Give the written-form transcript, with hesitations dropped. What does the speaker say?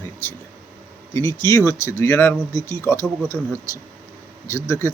হয়েছিলেন। তিনি কি হচ্ছে, দুজনার মধ্যে কি কথোপকথন হচ্ছে, যুদ্ধক্ষেত্রে।